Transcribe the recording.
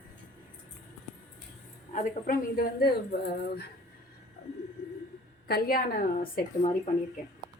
அதுக்கப்புறம் இது வந்து கல்யாண செட்டு மாதிரி பண்ணியிருக்கேன்.